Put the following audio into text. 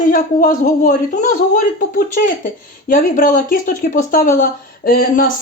Як у вас говорять? У нас говорять попучити. Я вибрала кісточки, поставила на